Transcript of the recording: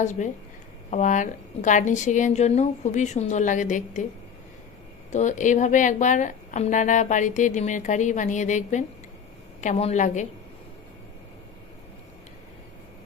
আসবে। আবার গার্নিশিংয়ের জন্য খুবই সুন্দর লাগে দেখতে। তো এইভাবে একবার আপনারা বাড়িতে ডিমের কারি বানিয়ে দেখবেন কেমন লাগে।